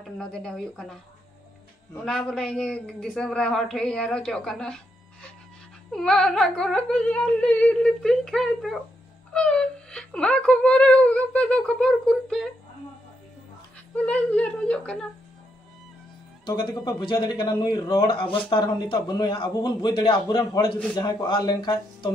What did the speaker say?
8-9 ᱫᱤᱱᱮ ᱦᱩᱭᱩᱜ ᱠᱟᱱᱟ᱾ ᱚᱱᱟ ᱵᱚᱞᱮ ᱤᱧ ᱫᱤᱥᱚᱢ ᱨᱮ ᱦᱚᱲ ᱴᱷᱮᱡ ᱤᱧ ᱟᱨᱚᱡᱚᱜ ᱠᱟᱱᱟ, ᱢᱟ ᱚᱱᱟ ᱠᱚᱨᱮ ᱯᱮ ᱧᱮᱞ ᱞᱤᱛᱤᱧ ᱠᱷᱟᱡ ᱫᱚ, ᱢᱟ ᱠᱷᱚᱵᱚᱨ ᱟᱯᱮ ᱫᱚ ᱠᱷᱚᱵᱚᱨ ᱠᱩᱞ ᱯᱮ, ᱚᱱᱟᱧ ᱟᱨᱚᱡᱚᱜ ᱠᱟᱱᱟ᱾ ᱛᱚ ᱜᱟᱛᱮ ᱠᱚᱯᱮ ᱵᱩᱡᱷᱟᱹᱣ ᱫᱟᱲᱮᱭᱟᱜ ᱠᱟᱱᱟ, ᱱᱩᱭ ᱨᱚᱲ ᱚᱵᱚᱥᱛᱷᱟ ᱨᱮᱦᱚᱸ ᱱᱤᱛᱚᱜ ᱵᱟᱹᱱᱩᱭᱟ᱾ ᱟᱵᱚ ᱵᱚᱱ ᱵᱩᱡᱽ ᱫᱟᱲᱮᱭᱟᱜᱼᱟ, ᱟᱵᱚᱨᱮᱱ ᱦᱚᱲ ᱡᱩᱫᱤ ᱡᱟᱦᱟᱸᱭ ᱠᱚ ᱟᱫ ᱞᱮᱱᱠᱷᱟᱡ ᱛᱚ᱾